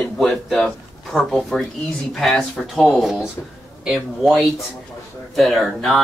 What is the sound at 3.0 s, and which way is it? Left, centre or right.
Speech, centre.